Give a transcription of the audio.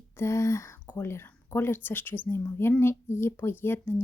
Йде колір. Колір — це щось неймовірне і поєднання.